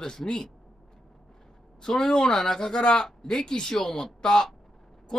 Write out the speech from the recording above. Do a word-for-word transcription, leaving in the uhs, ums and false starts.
ですに、そのような中から歴史を持ったこ